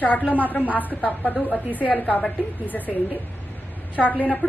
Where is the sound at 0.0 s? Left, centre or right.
Left.